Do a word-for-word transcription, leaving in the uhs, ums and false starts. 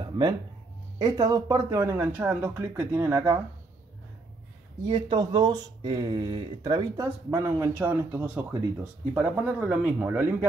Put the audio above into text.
¿Ven? Estas dos partes van enganchadas en dos clips que tienen acá. Y estos dos eh, trabitas van enganchados en estos dos agujeritos. Y para ponerlo lo mismo, lo limpian.